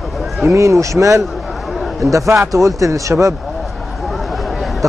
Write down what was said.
يمين وشمال. اندفعت وقلت للشباب.